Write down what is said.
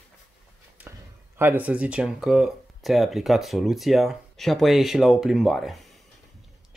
Haideți să zicem că ți-ai aplicat soluția și apoi ai ieșit la o plimbare.